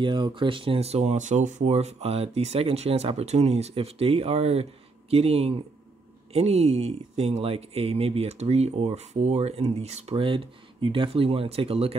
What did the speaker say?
Christian, so on and so forth. The second chance opportunities, if they are getting anything like maybe a 3 or 4 in the spread, you definitely want to take a look at.